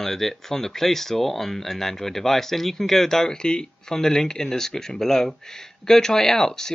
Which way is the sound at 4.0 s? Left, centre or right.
Centre.